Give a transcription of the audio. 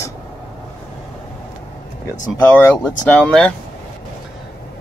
Got some power outlets down there.